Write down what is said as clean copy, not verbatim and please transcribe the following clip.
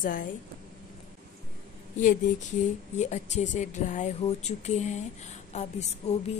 जाए। ये देखिए, ये अच्छे से ड्राई हो चुके हैं। अब इसको भी।